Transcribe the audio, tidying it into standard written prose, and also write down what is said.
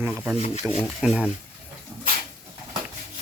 Mga kaparmbin, itong unahan.